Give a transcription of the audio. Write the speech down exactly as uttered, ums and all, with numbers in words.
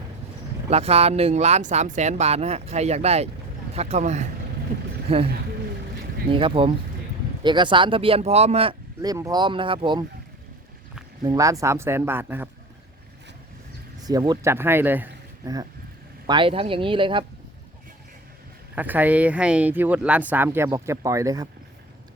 ราคาหนึ่งล้านสามแสนบาทนะฮะ ใครอยากได้ทักเข้ามา นี่ครับผม เอกสารทะเบียนพร้อมฮะ เล่มพร้อมนะครับผมหนึ่งล้านสามแสนบาทนะครับ เสียวุฒิจัดให้เลยนะฮะ ไปทั้งอย่างนี้เลยครับ ถ้าใครให้พี่วุฒิล้านสามแกบอกแกปล่อยเลยครับ